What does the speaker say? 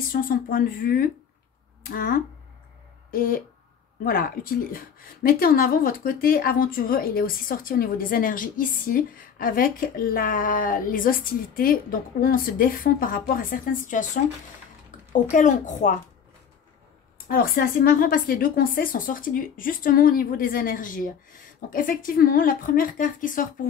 Son point de vue, hein, et voilà, mettez en avant votre côté aventureux. Il est aussi sorti au niveau des énergies ici, avec les hostilités, donc où on se défend par rapport à certaines situations auxquelles on croit. Alors, c'est assez marrant parce que les deux conseils sont sortis justement au niveau des énergies. Donc, effectivement, la première carte qui sort pour